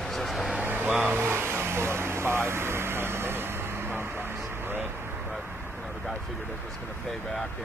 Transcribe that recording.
System. Wow. For a 5-unit condominium complex. Right. But the guy figured it was going to pay back.